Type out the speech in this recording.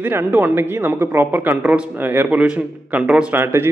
ഇത് രണ്ടും ഉണ്ടെങ്കിൽ നമുക്ക് proper air pollution control strategy.